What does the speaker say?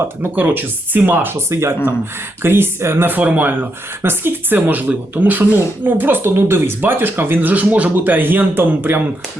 Ну, коротше, з цими, що сидять там крізь неформально. Наскільки це можливо? Тому що, ну просто, ну дивись, батюшка, він же ж може бути агентом прям.